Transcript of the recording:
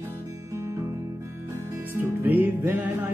Es tut weh, wenn ein